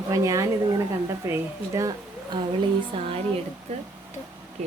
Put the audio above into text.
അപ്പോൾ ഞാനിതിങ്ങനെ കണ്ടപ്പോഴേ ഇതാ അവൾ ഈ സാരി എടുത്ത്.